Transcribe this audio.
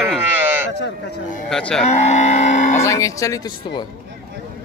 Kaçar, kaçar. Kaçar. Azonga necha litr suti bor?